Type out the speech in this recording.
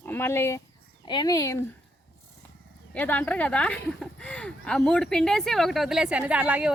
మళ్ళీ ఏమి ఏదో అంటారు కదా, ఆ 3 పిండేసి ఒకటి వదిలేసాను, అది అలాగే.